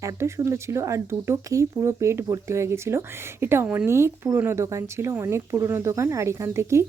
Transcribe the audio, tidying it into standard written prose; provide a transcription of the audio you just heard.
এত সুন্দর ছিল, আর দুটো খেয়েই পুরো পেট ভর্তি হয়ে গেছিলো। এটা অনেক পুরনো দোকান ছিল, অনেক পুরনো দোকান। আর এখান থেকেই।